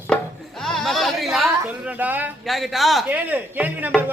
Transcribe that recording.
அம்மா சொல்றீங்களா? சொல்றேன்டா. கேக்கட்டா? கேளு. கேள்வி நம்பர்.